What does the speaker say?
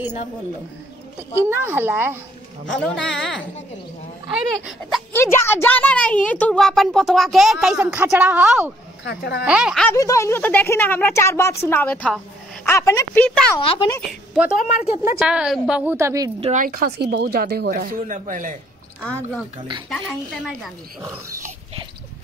ना बोलो। तो ई ना हलै। हलो ना। अरे त ई जाना नहीं तू अपन पोतवा के कैसन खचड़ा हो। खचड़ा है अभी तो अइलियो तो देखी ना हमरा चार बात सुनावे था। अपने पिता हो अपने पोतवा मार के इतना बहुत अभी ड्राई खांसी बहुत ज्यादा हो रहा है। सुन पहले। नहीं तो नहीं जानी।